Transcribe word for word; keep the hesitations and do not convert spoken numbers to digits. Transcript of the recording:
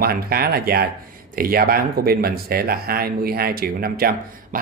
Màn hình khá là dài. Thì giá bán của bên mình sẽ là hai mươi hai triệu năm trăm.